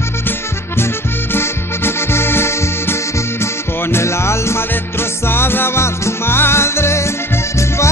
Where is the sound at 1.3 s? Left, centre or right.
Left.